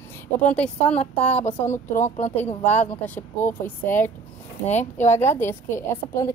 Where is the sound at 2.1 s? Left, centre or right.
Left.